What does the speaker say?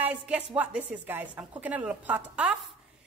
Guys, guess what this is, guys? I'm cooking a little pot of